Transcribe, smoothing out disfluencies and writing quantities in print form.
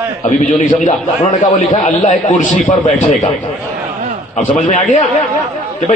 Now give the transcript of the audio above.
अभी भी जो नहीं समझा, उन्होंने कहा वो लिखा है अल्लाह एक कुर्सी पर बैठेगा। अब समझ में आ गया कि भाई।